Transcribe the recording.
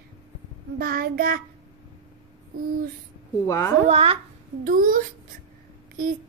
भागा हुआ। हुआ दोस्त की।